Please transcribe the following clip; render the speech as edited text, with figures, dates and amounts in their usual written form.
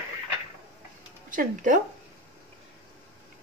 وتنبداو.